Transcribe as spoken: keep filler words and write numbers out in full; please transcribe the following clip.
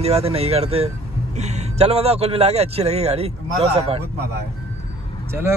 बातें नहीं करते। चलो मतलब कुल मिला के अच्छी लगी गाड़ी, बहुत मजा आया, बहुत मजा आया। चलो।